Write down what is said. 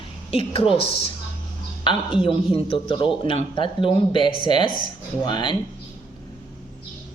I-cross ang iyong hintuturo ng tatlong beses. 1,